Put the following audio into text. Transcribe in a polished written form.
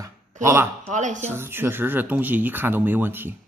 好吧？好嘞，行。确实这东西一看都没问题。